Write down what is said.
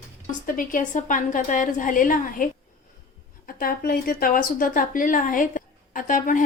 मस्तपैकी असा पानका तयार झालेला आहे. आता आपला इथे तवासुद्धा तापलेला आहे. आता आपण